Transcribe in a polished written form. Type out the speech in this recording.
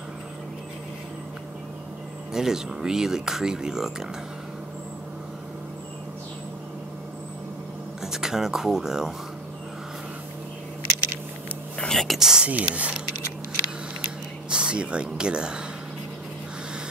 It is really creepy looking. It's kind of cool though. I could see it. Let's see if I can get a.